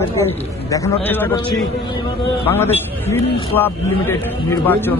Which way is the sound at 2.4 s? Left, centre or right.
Centre.